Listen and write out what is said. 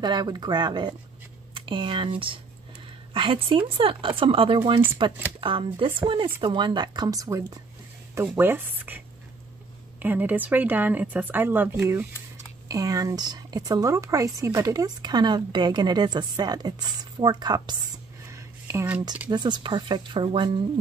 That I would grab it. And I had seen some other ones, but this one is the one that comes with the whisk, and it is Rae Dunn. It says, "I love you." And it's a little pricey, but it is kind of big, and it is a set. It's 4 cups, and this is perfect for when,